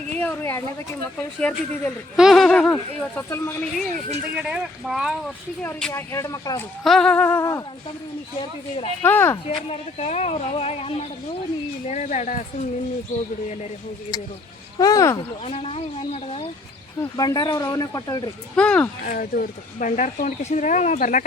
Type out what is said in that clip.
ಅವ್ರು ಎರಡನೇದಕ್ಕೆ ಮಕ್ಕಳು ಸೇರ್ತಿದ್ದಿಲ್ರಿ. ಇವತ್ತು ತೊತ್ತಲ್ ಮಗನಿಗೆ ಹಿಂದ್ಗಡೆ ಭಾಳ ವರ್ಷಿಗೆ ಅವ್ರಿಗೆ ಎರಡು ಮಕ್ಕಳು ಅದು. ಹಾಂ ಹಾಂ ಹಾಂ ಅಂತಂದ್ರೆ ಇವ್ನಿಗೆ ಸೇರ್ತಿದ್ದಿಲ್ಲ. ಸೇರ್ಲಾರ್ದಕ್ಕ ಅವ್ರ ಅವ್ವ ಏನ್ ಮಾಡಿದ್ಲು, ನೀ ಇಲ್ಲೇರೆ ಬೇಡ, ಸುಮ್ಮನೆ ನಿನ್ನ ಹೋಗ್ಬಿಡು, ಎಲ್ಲಾರೆ ಹೋಗಿ ಇದಿರು ಅಣ್ಣ. ಇವ ಏನ್ ಮಾಡ್ದ, ಭಂಡಾರ ಅವ್ರ ಅವನೇ ಕೊಟ್ಟಳ್ರಿ. ಅದು ಭಂಡಾರ ತೊಗೊಂಡ್ ಕೇಸಿಂದ್ರ ಅವ ಬರ್ಲಾಕ.